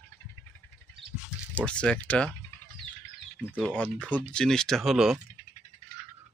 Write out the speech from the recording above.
পড়ছে একটা। কিন্তু অদ্ভুত জিনিসটা হলো,